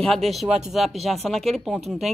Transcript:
Já deixa o WhatsApp já só naquele ponto, não tem?